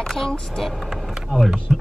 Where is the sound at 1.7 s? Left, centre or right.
Centre.